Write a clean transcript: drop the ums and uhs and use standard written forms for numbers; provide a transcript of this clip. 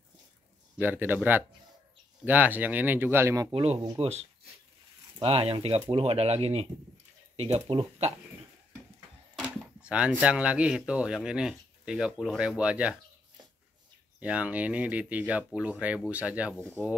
Biar tidak berat. Gas yang ini juga 50 bungkus. Wah, yang 30 ada lagi nih. 30K. Sancang lagi itu yang ini 30.000 aja. Yang ini di 30.000 saja bungkus.